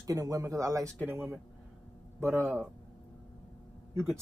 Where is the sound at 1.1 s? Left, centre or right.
Right.